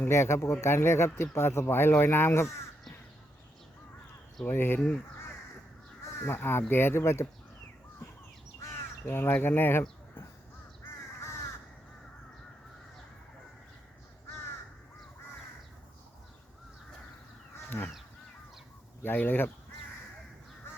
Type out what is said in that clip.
แรกครับปรากฏการณ์แรกครับที่ปลาสวายลอยน้ำครับ สวยเห็น มาอาบแดดหรือว่าจะ เป็นอะไรกันแน่ครับ ใหญ่เลยครับ